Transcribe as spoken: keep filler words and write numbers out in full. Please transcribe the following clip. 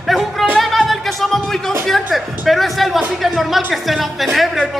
Es un problema del que somos muy conscientes, pero es Elba, así que es normal que se la celebre.